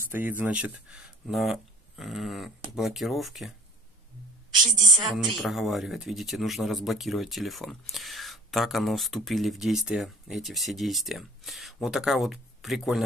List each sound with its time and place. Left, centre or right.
0.1 s speech: centre
4.6 s a woman's voice: centre
5.0 s speech: centre